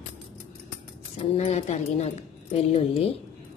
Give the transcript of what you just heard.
సన్నగా తరిగిన వెల్లుల్లి.